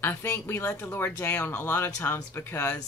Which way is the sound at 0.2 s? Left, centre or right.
Left.